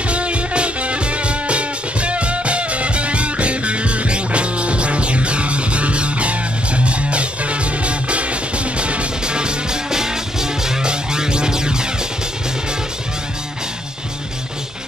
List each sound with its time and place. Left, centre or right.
0.1 s music: right